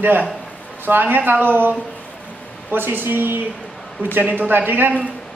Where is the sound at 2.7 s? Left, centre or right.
Right.